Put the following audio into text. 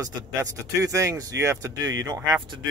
That's the two things you have to do. You don't have to do.